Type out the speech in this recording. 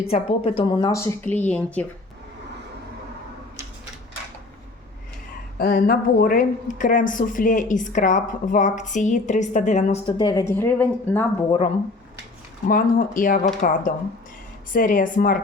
Попитом у наших клієнтів. Набори крем-суфле і скраб в акції 399 гривень набором. Манго і авокадо. Серія Smart.